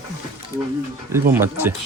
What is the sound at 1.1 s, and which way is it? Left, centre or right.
Speech, centre.